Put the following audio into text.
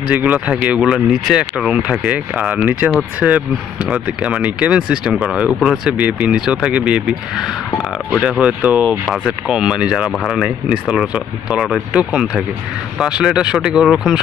যেগুলো থাকে ওগুলোর নিচে একটা রুম থাকে, আর নিচে হচ্ছে মানে কেবিন সিস্টেম করা হয়, উপরে হচ্ছে বিএপি, নিচেও থাকে বিএপি। আর ওটা হয়তো বাজেট কম, মানে যারা ভাড়া নেয় নিচতলাটা একটু কম থাকে। তো আসলে এটা সঠিক ওরকম।